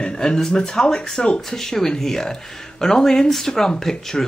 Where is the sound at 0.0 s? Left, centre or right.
Left.